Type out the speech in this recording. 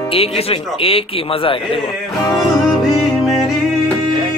एक ही स्ट्रिंग, एक ही, मजा आएगा देखो। भी मेरी।